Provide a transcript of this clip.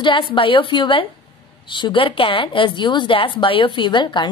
As biofuel. Sugar cane is used as biofuel.